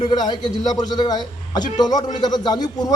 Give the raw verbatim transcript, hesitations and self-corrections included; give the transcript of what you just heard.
आहे की जिल्हा परिषदेकडे आहे, अशी टोलवाटोली करतात जाणीवपूर्वक.